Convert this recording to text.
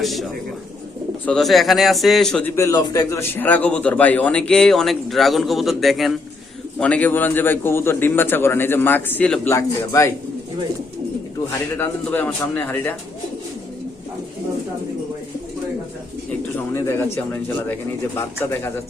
মাশাআল্লাহ। সো দর্শক, এখানে আছে সজীবের লফটে একজন সেরা কবুতর। ভাই অনেকেই অনেক ড্রাগন কবুতর দেখেন, অনেকে বলেন যে ভাই কবুতর ডিম বাচ্চা করেন। এই যে মাক্সি ব্ল্যাক চেকার। ভাই একটু হাড়িটা টান দেন তো ভাই, আমার সামনে হাড়িটা একটু সামনে দেখাচ্ছি আমরা ইনশাল্লাহ। দেখেন এই যে বাচ্চা দেখা যাচ্ছে।